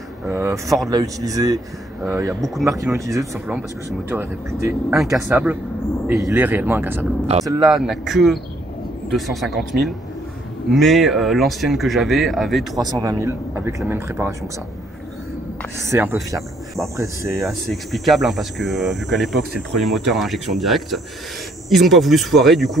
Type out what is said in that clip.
Ford l'a utilisé, il y a beaucoup de marques qui l'ont utilisé tout simplement parce que ce moteur est réputé incassable et il est réellement incassable. Celle-là n'a que 250 000, mais l'ancienne que j'avais avait 320 000 avec la même préparation que ça. C'est un peu fiable. Bah après c'est assez explicable hein, parce que vu qu'à l'époque c'est le premier moteur à injection directe, ils ont pas voulu se foirer, du coup.